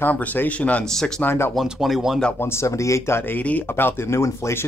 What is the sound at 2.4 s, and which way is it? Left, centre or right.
Speech, left.